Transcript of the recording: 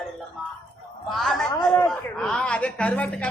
இல்லம்மா, அதே கருவாட்டு.